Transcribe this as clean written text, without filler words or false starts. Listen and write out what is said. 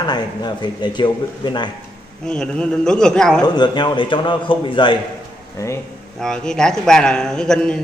Này là phải để chiều bên này, nó đối ngược nhau ấy. Đối ngược nhau để cho nó không bị dày. Đấy. Rồi cái lá thứ ba là cái gân.